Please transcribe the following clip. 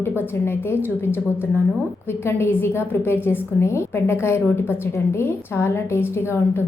రోటి పచ్చడిని అయితే చూపించబోతున్నాను. క్విక్ అండ్ ఈజీగా ప్రిపేర్ చేసుకునే బెండకాయ రోటి పచ్చడి అండి. చాలా టేస్టీగా ఉంటుంది.